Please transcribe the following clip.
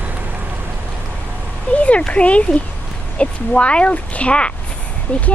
These are crazy. It's wild cats. They can't.